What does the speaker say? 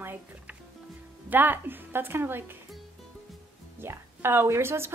Like that's kind of like, yeah. Oh, we were supposed to